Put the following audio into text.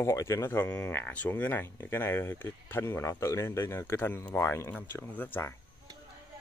Hội thì nó thường ngả xuống dưới này, cái này cái thân của nó tự lên, đây là cái thân vòi những năm trước nó rất dài.